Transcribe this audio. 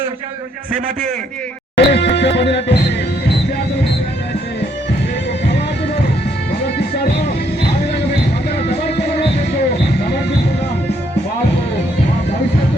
శ్రీమతి శిక్ష పొందినటువంటి విద్యార్థులు మీకు కవాతును ప్రదర్శిస్తారు. ఆ విధంగా మేము వందన సమర్పణలో మీకు సమర్పిస్తున్నాం. మాకు మా భవిష్యత్తు.